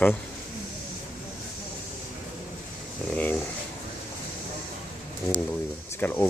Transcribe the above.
Huh? I mean, I can't believe it. It's got over.